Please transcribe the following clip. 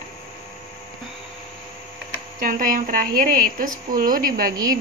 Contoh yang terakhir yaitu 10 dibagi